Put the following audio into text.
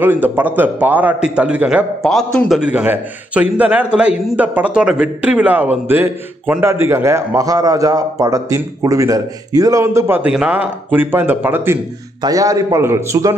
இந்த படத்தை பாராட்டி தள்ளியிருக்காங்க, பார்த்தும் தள்ளியிருக்காங்க. ஸோ இந்த நேரத்தில் இந்த படத்தோட வெற்றி விழா வந்து கொண்டாடிருக்காங்க மகாராஜா படத்தின் குழுவினர். இதில் வந்து பார்த்தீங்கன்னா குறிப்பாக இந்த படத்தின் தயாரிப்பாளர்கள் சுதன்.